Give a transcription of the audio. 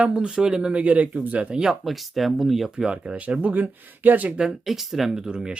Ben bunu söylememe gerek yok zaten. Yapmak isteyen bunu yapıyor arkadaşlar. Bugün gerçekten ekstrem bir durum yaşadım.